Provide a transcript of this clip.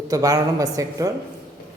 উত্তর 12 নম্বর সেক্টর।